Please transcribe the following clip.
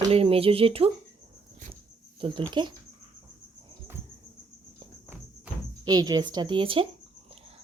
তুলতুলের মেজো জেঠু তুলতুলকে এই ড্রেসটা দিয়েছে।